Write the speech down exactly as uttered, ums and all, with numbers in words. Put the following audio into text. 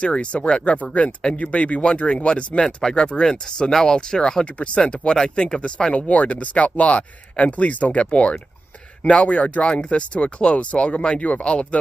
Series, so we're at Reverent, and you may be wondering what is meant by Reverent, so now I'll share a hundred percent of what I think of this final ward in the Scout Law, and please don't get bored. Now we are drawing this to a close, so I'll remind you of all of those.